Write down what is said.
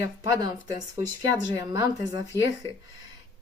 Ja wpadam w ten swój świat, że ja mam te zawiechy.